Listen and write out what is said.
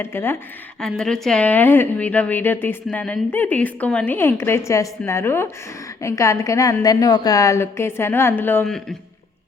కదా, అందరూ వీడియో తీస్తున్నానంటే తీసుకోమని ఎంకరేజ్ చేస్తున్నారు. ఇంకా అందుకని అందరినీ ఒక లుక్ వేసాను. అందులో.